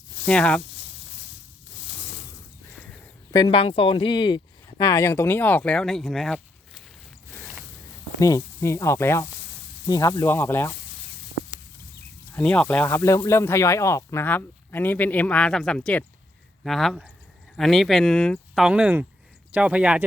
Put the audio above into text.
เนี่ยครับ เป็นบางโซนที่อย่างตรงนี้ออกแล้วนี่เห็นไหมครับ นี่ออกแล้ว นี่ครับรวงออกแล้ว อันนี้ออกแล้วครับ เริ่มทยอยออกนะครับ อันนี้เป็น MR 337นะครับ อันนี้เป็นตองหนึ่งเจ้าพญา